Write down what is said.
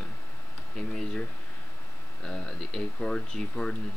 A major, the A chord, G chord, and the